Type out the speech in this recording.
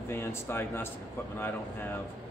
Advanced diagnostic equipment I don't have.